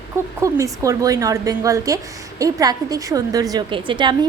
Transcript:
খুব খুব মিস করবো এই নর্থ বেঙ্গলকে, এই প্রাকৃতিক সৌন্দর্যকে, যেটা আমি।